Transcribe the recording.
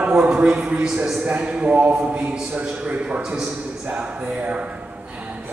More brief recess. Thank you all for being such great participants out there. And